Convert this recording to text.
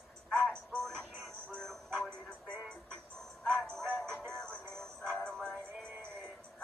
I go to sleep with a 40 to bed. I got the devil inside of my head.